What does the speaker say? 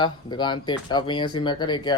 دکان تے اٹاں پئیاں سی، میں گھرے کہیا۔